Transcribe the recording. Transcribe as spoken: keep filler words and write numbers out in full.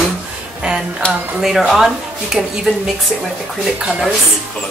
And um, later on, you can even mix it with acrylic colors.